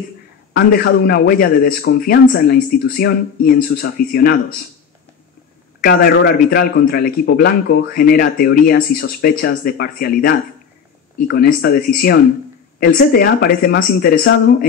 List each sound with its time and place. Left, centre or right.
0.5 s a man's voice: left
5.8 s a man's voice: left